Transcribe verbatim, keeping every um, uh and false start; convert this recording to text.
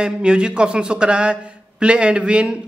Music का option show कर रहा है, play and win.